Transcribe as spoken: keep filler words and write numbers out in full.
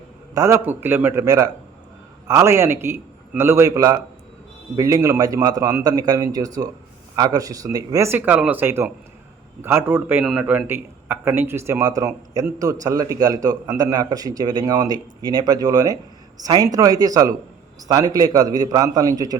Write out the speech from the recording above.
దాదాపు కిలోమీటర్ మేర ఆలయానికి నలువైపులా బిల్డింగుల మధ్య మాత్రం అందరినీ కనువిందు చేస్తూ ఆకర్షిస్తుంది. వేసవి కాలంలో సైతం ఘాట్ రోడ్ పైన ఉన్నటువంటి అక్కడి నుంచి చూస్తే మాత్రం ఎంతో చల్లటి గాలితో అందరినీ ఆకర్షించే విధంగా ఉంది. ఈ నేపథ్యంలోనే సాయంత్రం అయితే చాలు స్థానికులే కాదు, వివిధ ప్రాంతాల నుంచి వచ్చే.